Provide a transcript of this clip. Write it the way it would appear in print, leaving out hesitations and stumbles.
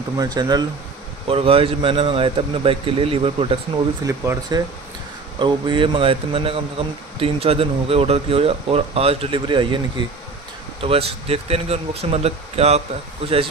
To my channel. और guys मैंने मंगाया था अपने बाइक के लिए लीवर प्रोटेक्शन, वो भी फ्लिपकार्ट से। और वो भी ये मंगाए थे मैंने, कम से कम 3-4 दिन हो गए ऑर्डर किए हुए, और आज डिलीवरी आई है इनकी। तो बस देखते हैं इनके अनबॉक्सिंग, मतलब क्या कुछ ऐसी।